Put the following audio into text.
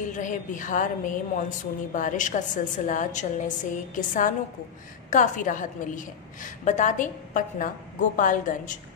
रहे बिहार में मानसूनी बारिश का सिलसिला चलने से किसानों को काफ़ी राहत मिली है। बता दें, पटना, गोपालगंज,